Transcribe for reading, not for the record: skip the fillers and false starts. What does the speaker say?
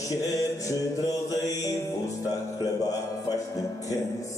Się przy drodze i w ustach chleba kwaśny kęs.